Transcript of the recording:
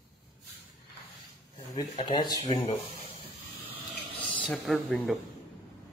With attached window, separate window.